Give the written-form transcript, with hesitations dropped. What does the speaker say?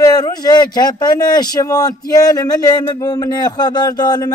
Wê rojê kepenê şivantiyê li milê min bû, min ê xwe berda li.